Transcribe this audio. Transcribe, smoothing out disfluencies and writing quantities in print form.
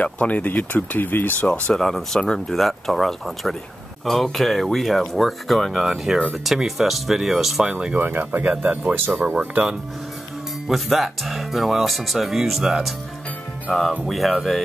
Got plenty of the YouTube TV, so I'll sit down in the sunroom, do that until Razvan's ready. Okay, we have work going on here. The Timmyfest video is finally going up. I got that voiceover work done. With that, been a while since I've used that. We have a